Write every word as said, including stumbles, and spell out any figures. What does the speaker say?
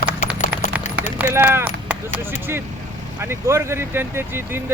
जनतेला जो सुशिक्षित आणि गोरगरीब जनतेची दीन.